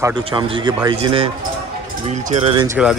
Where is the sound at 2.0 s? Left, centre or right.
Centre.